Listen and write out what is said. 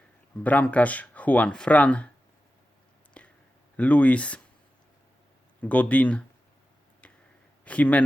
Bramkarz Juan Fran, Luis Godin, Jimenez.